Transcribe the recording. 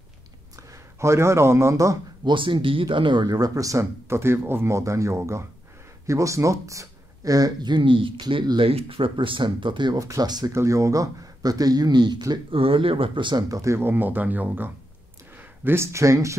Hariharananda was indeed an early representative of modern yoga. He was not a uniquely late representative of classical yoga, but a uniquely early representative of modern yoga. This change